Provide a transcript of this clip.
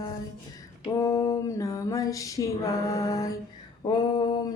ओम नमः शिवाय, ओम.